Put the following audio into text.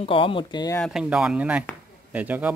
Có một cái thanh đòn như này để cho các.